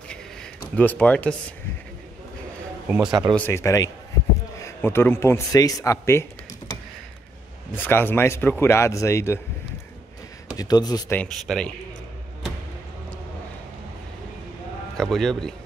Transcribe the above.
Duas portas. Vou mostrar pra vocês, pera aí. Motor 1.6 AP. Dos carros mais procurados aí de todos os tempos, pera aí. Acabou de abrir.